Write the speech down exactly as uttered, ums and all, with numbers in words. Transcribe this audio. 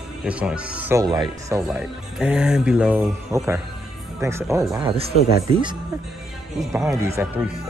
This one is so light, so light. And below, okay. Thanks. Oh wow, this still got these? Who's buying these at three?